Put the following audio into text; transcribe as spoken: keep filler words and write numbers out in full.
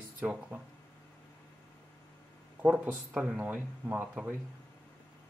Стекла. Корпус стальной, матовый.